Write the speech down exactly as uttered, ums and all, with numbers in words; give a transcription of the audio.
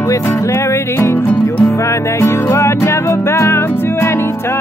With clarity, you'll find that you are never bound to any time.